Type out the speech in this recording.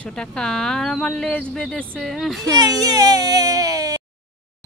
টাকা আর আমার লেজ বেঁধেছে।